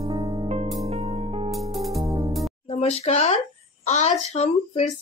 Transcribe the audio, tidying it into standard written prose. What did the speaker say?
नमस्कार, आज हम फिर।